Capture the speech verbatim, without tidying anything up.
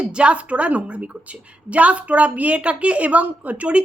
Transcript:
Just ওরা নোংরামি করছে, জাস্ট ওরা বিয়েটাকে এবং চরিত্র।